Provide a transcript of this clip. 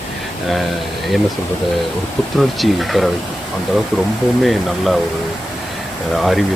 என்ன சொல்கிறது, ஒரு புத்துணர்ச்சி பெற வைக்கும். அந்த அளவுக்கு ரொம்பவுமே நல்ல ஒரு அருவி.